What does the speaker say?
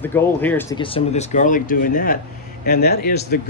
The goal here is to get some of this garlic doing that, and that is the